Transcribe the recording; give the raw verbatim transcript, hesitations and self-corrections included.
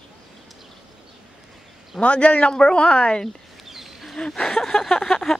Model number one.